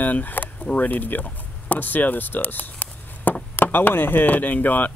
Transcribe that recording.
And we're ready to go. Let's see how this does. I went ahead and got